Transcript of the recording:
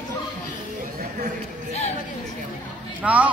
Now.